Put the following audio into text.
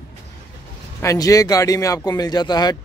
And ये गाड़ी में आपको मिल जाता है।